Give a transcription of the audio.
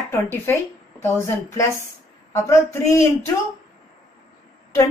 25,000 plus அப்புறம் 3 into.